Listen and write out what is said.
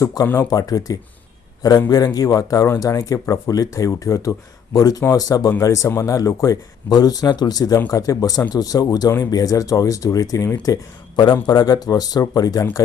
શુભકામનાઓ પાઠવી હતી. રંગબેરંગી વાતાવરણ જાણે કે પ્રફુલ્લિત થઈ ઉઠ્યું હતું. ભરૂચમાં વસતા બંગાળી સમાજના લોકોએ ભરૂચના તુલસીધામ ખાતે બસંત ઉત્સવ ઉજવણી 2024 ધૂળેટી નિમિત્તે પરંપરાગત વસ્ત્રો પરિધાન કરી.